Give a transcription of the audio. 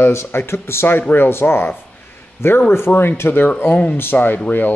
I took the side rails off. They're referring to their own side rail.